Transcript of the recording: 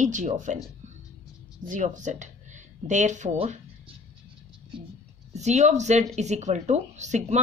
G of n, Z of Z. Therefore, Z of Z is equal to sigma.